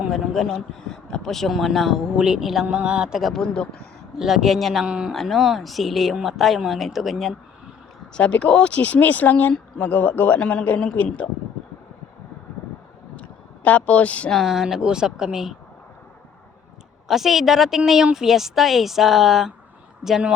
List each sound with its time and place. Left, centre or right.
0.1 s speech: centre
2.6 s speech: centre
4.2 s speech: centre
4.9 s speech: centre
5.1 s speech: centre
8.1 s speech: centre
13.1 s a sound: centre
14.3 s speech: centre
17.1 s speech: centre